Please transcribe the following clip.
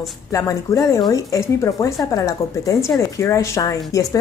La manicura de hoy es mi propuesta para la competencia de Pure Eye Shine y espero